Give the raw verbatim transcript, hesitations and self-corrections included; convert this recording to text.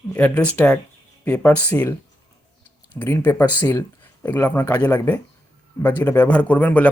Address tag, paper seal, green paper seal, এগুলো আপনার কাজে লাগবে বা যেটা ব্যবহার করবেন বলে।